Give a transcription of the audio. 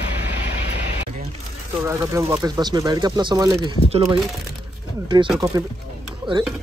तो गाइस अभी हम वापस बस में बैठ के अपना सामान लेके, चलो भाई ड्रेस रखो अपने। अरे।